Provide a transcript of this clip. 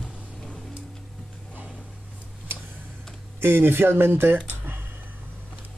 Inicialmente.